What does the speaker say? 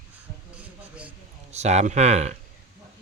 35